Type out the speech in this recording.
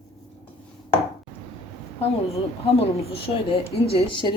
Hamurumuzu şöyle ince şerit.